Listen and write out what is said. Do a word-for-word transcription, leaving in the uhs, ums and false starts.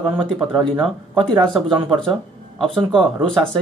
अनुमति पत्र लिन कति राजस्व बुझाउनुपर्छ? अप्सन क रु सात सय।